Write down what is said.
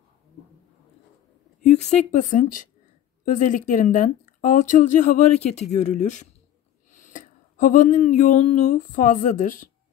Yüksek basınç özelliklerinden alçalıcı hava hareketi görülür. Havanın yoğunluğu fazladır.